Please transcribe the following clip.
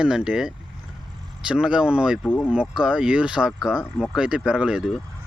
ఏంటంటే చిన్నగా ఉన్న వైపు మొక్క ఏరు సాక్క మొక్క అయితే పెరగలేదు.